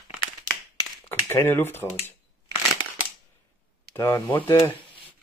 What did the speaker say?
Kommt keine Luft raus. Dann Motte.